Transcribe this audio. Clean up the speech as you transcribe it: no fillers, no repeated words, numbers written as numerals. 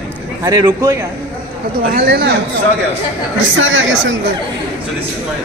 अरे रुको यार। तो वहाँ लेना। गुस्सा आ गया। गुस्सा आ गया किशन को। So this is my.